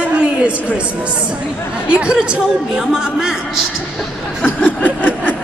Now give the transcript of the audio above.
Certainly is Christmas. You could have told me, I might have matched.